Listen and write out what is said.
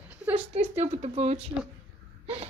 За что Степа-то получил?